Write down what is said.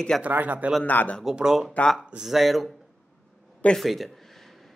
Atrás na tela, nada. A GoPro tá zero, perfeita.